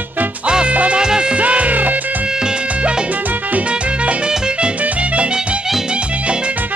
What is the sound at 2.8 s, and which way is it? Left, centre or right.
Music, right.